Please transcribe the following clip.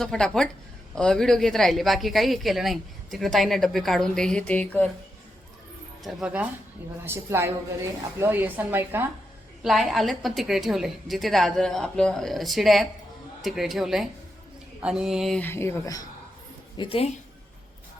फटाफट व्हिडिओ घेत राहिले, बाकी काही हे केलं नाही. तिकडे ताईने डबे काढून दे, हे ते कर. तर बघा, हे बघा, असे प्लाय वगैरे आपलं येसन मायका प्लाय आलेत, पण तिकडे ठेवले. जिथे दादर आपलं शिड्या आहेत तिकडे ठेवलंय. आणि हे बघा इथे.